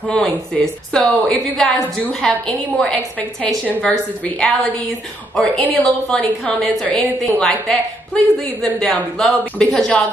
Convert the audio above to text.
Sis. So if you guys do have any more expectation versus realities or any little funny comments or anything like that, please leave them down below, because y'all,